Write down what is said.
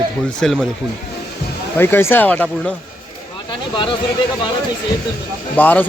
होलसेलमध्ये फुल. भाई, कैसा आहे वाटा पूर्ण? वाटानी 1200 रुपये का 12 पीस है एक दर्जन. 1200.